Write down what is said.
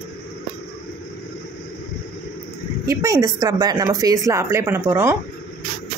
இப்போ இந்த ஸ்க்ரப்பை நம்ம ஃபேஸில் அப்ளை பண்ண போகிறோம்.